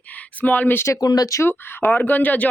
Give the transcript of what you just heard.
Small mistake ఉండొచ్చు. Organza.